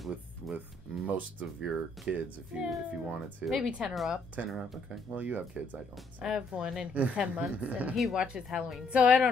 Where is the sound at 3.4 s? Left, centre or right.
Centre.